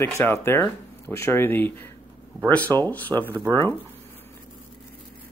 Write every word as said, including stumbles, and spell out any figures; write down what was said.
Sticks out there. We'll show you the bristles of the broom.